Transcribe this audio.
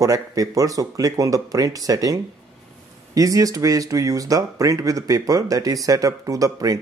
Correct paper. So click on the print setting. Easiest way is to use the print with paper, that is set up to the print.